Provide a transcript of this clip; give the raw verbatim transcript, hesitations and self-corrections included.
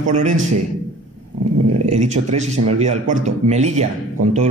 Por Orense, he dicho tres y se me olvida el cuarto. Melilla, con todo.